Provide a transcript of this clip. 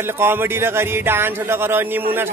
Comedy ल करी, dance ल कर, निमुना।